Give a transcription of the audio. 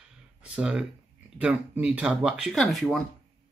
So you don't need to add wax. You can if you want.